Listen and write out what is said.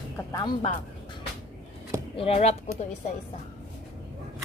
Katambak. Ira-wrap ko to isa-isa.